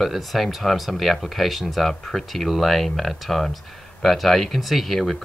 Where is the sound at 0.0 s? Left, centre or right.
Centre.